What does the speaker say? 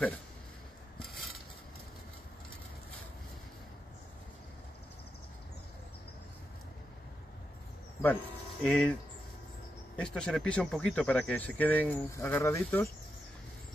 Vale, esto se le pisa un poquito para que se queden agarraditos.